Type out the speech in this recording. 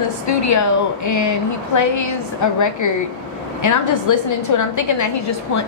The studio and he plays a record, and I'm just listening to it. I'm thinking that he's just